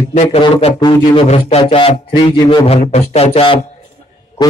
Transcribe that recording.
इतने करोड़ का 2G में भ्रष्टाचार, 3G में भ्रष्टाचार।